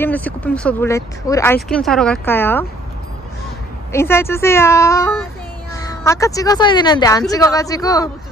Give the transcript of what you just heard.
Nasi kupim sodulет. 우리 아이스크림 사러 갈까요? 인사해주세요. 안녕하세요. 아까 찍어서 해야 되는데 안 찍어가지고.